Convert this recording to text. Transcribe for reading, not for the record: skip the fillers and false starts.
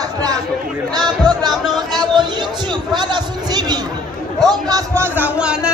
Kakra na program no ɛwɔ YouTube, Kwadaso TV. Wonka sponsor ho ana.